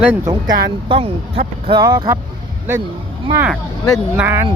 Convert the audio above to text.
เล่นสงกรานต์ต้องทับเคราะห์ครับ เล่นมากเล่นนาน